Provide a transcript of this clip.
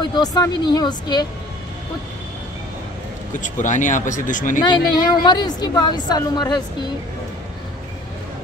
कोई दोस्तां भी नहीं है उसके। कुछ पुरानी आपसी दुश्मनी नहीं है, उम्र ही उसकी 22 साल उम्र है उसकी।